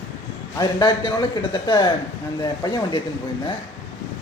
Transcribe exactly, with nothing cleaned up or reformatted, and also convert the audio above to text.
அது ரெண்டாயிரத்தி ஐநூறுல கிட்டத்தட்ட அந்த பையன் வண்டி எடுத்துன்னு போயிருந்தேன்.